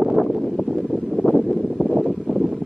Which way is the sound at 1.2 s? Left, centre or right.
Centre.